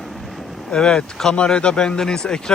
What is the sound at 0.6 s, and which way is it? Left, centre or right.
Speech, centre.